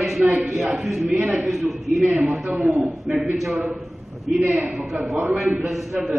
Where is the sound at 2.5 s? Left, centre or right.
Right.